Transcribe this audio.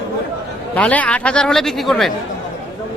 তাহলে 8,000 হলে বিক্রি করবেন।